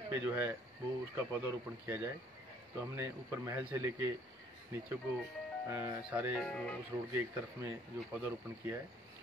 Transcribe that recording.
पे जो है वो उसका पौधारोपण किया जाए। तो हमने ऊपर महल से लेके नीचे को सारे उस रोड के एक तरफ में जो पौधारोपण किया है।